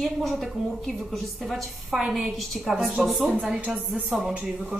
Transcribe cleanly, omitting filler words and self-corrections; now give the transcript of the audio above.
Jak można te komórki wykorzystywać w fajny, jakiś ciekawy Tak, żeby sposób? spędzali czas ze sobą, czyli wykorzystać.